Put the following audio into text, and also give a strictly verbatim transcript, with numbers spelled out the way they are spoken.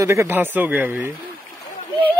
देखो धंस हो गया अभी।